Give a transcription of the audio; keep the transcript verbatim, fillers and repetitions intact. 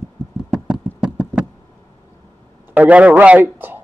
I got it right.